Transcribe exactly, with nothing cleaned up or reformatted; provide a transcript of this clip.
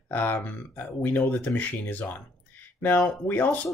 um, we know that the machine is on. Now, we also